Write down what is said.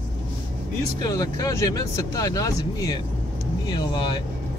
Iskreno da kažem, meni se taj naziv nije.